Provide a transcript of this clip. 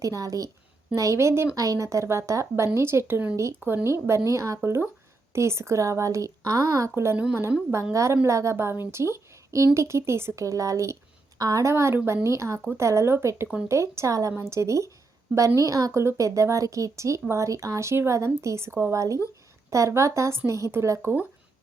తినాలి. నైవేద్యం అయిన తర్వాత బన్నీ చెట్టు నుండి కొన్ని బన్నీ ఆకులు తీసుకురావాలి. ఆ ఆకులను మనం బంగారంలాగా భావించి ఇంటికి తీసుకెళ్ళాలి. ఆడవారు బన్నీ ఆకు తలలో పెట్టుకుంటే చాలా మంచిది. బన్నీ ఆకులు పెద్దవారికి ఇచ్చి వారి ఆశీర్వాదం తీసుకోవాలి. తర్వాత స్నేహితులకు.